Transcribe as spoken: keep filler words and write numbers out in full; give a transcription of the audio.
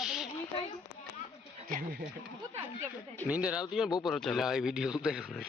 નીંદર આવતી હોય ને બપોર વચ્ચે. આ વિડીયો ઉતાર્યો.